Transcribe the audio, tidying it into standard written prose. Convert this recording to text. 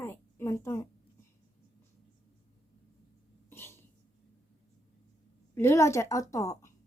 มันต้อง หรือเราจะเอาต่อ